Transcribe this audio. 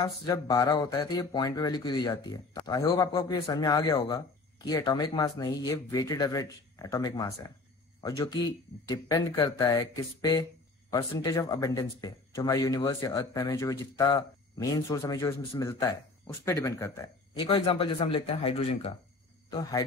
मास जब 12 होता है तो ये पॉइंट पे वैल्यू क्यों दी जाती है? तो I hope आपको ये समझ में आ गया होगा कि एटॉमिक मास नहीं, ये weighted average atomic mass है, और जो कि डिपेंड करता है किस पे, percentage of abundance पे, जो हमारे यूनिवर्स या अर्थ पे हमें जो जितना मेन सोर्स हमें जो इसमें से मिलता है उस पर डिपेंड करता है। एक और एग्जांपल जैसे हम लेते हैं हाइड्रोजन का, तो।